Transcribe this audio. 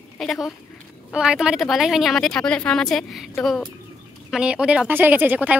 এই দেখো, ও আর তোমাদের তো বলাই হয়নি, আমাদের ছাগলের ফার্ম আছে, তো মানে ওদের অভ্যাস হয়ে গেছে যে কোথায়।